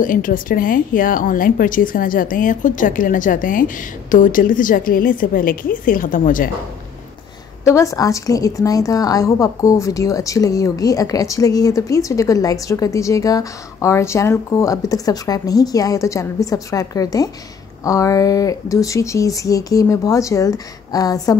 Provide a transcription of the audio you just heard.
Interested हैं या online purchase करना चाहते हैं या ख़ुद जाके लेना चाहते हैं तो जल्दी से जाके ले लें इससे पहले कि सेल ख़त्म हो जाए। तो बस आज के लिए इतना ही था। I hope आपको वीडियो अच्छी लगी होगी। अगर अच्छी लगी है तो प्लीज़ वीडियो को लाइक ज़रूर कर दीजिएगा और चैनल को अभी तक सब्सक्राइब नहीं किया है तो चैनल भी सब्सक्राइब कर दें। और दूसरी चीज़ ये कि मैं बहुत जल्द सब।